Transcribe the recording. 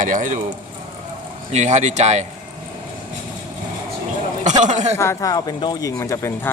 เดี๋ยวให้ดู นี่ท่าดีใจ ถ้าเอาเป็นโดยิงมันจะเป็นท่า